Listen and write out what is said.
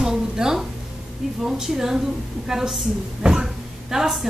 O algodão e vão tirando o carocinho, né? Tá lascando.